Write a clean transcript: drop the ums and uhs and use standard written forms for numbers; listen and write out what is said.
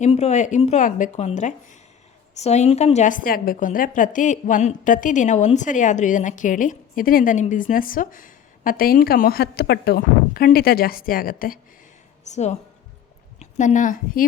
Improve ಆಗಬೇಕು ಅಂದರೆ, so income ಜಾಸ್ತಿ ಆಗಬೇಕು ಅಂದರೆ ಪ್ರತಿದಿನ ಒಂದು ಸರಿ ಆದರೂ ಇದನ್ನು ಕೇಳಿ. ಇದರಿಂದ ನಿಮ್ಮ ಬಿಸ್ನೆಸ್ಸು ಮತ್ತು ಇನ್ಕಮು 10 ಪಟ್ಟು ಖಂಡಿತ ಜಾಸ್ತಿ ಆಗುತ್ತೆ. ಸೊ ನನ್ನ ಈ